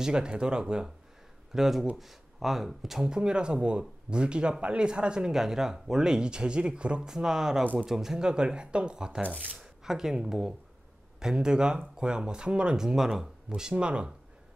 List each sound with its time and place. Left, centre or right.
0.0 s speech: centre
1.5 s speech: centre